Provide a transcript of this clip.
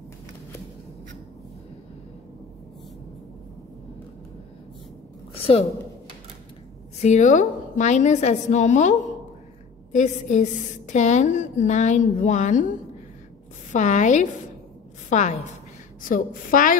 So 0 minus as normal. This is 10, 9, 1, 5, 5. So 5.